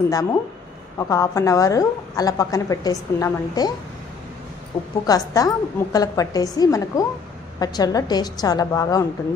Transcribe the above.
ఒక half an hour అలా పక్కన పెట్టేసుకున్నామంటే ఉప్పు కాస్త ముక్కలకు పట్టేసి మనకు పచ్చళ్ళలో టేస్ట్ చాలా బాగా ఉంటుంది.